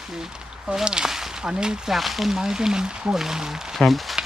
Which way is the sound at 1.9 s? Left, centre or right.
Centre.